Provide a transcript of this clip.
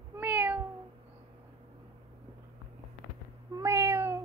Meow. Meow.